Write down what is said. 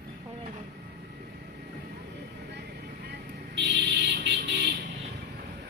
Alrighty.